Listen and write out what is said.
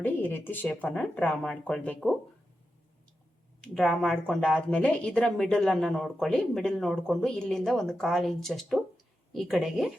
ನೋಡಿ, ಈ ರೀತಿ ಶೇಪನ್ನು ಡ್ರಾ ಮಾಡ್ಕೊಳ್ಬೇಕು. ಡ್ರಾ ಮಾಡ್ಕೊಂಡಾದ್ಮೇಲೆ ಇದರ ಮಿಡಲನ್ನು ನೋಡ್ಕೊಳ್ಳಿ. ಮಿಡಲ್ ನೋಡಿಕೊಂಡು ಇಲ್ಲಿಂದ ಒಂದು 1/4 ಇಂಚಷ್ಟು ಈ ಕಡೆಗೆ.